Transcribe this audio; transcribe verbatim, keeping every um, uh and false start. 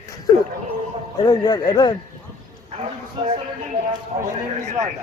Eren gel Eren. Önce bir soru sorabilir miyim? Projelerimiz var da.